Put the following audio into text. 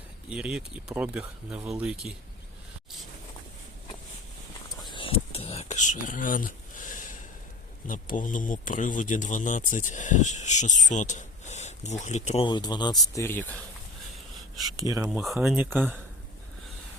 І рік, і пробіг невеликий. Так, Шаран на повному приводі 12600. Двохлітровий, 12 рік. Шкіра, механіка.